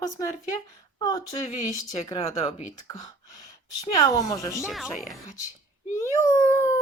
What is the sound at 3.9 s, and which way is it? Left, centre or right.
Speech, centre.